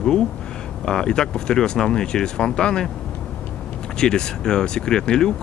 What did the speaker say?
МГУ. Итак, повторю основные: через фонтаны, через секретный люк.